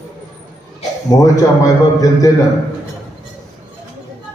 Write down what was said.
मोहोळच्या मायबाप जनतेनं.